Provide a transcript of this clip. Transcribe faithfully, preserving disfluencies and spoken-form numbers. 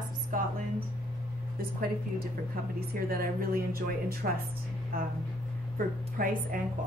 Of Scotland. There's quite a few different companies here that I really enjoy and trust um, for price and quality.